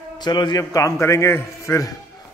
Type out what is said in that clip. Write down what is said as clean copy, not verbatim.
चलो जी अब काम करेंगे फिर।